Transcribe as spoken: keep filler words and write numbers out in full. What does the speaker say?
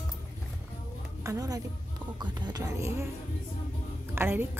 I don't like the polka dot right here. I like the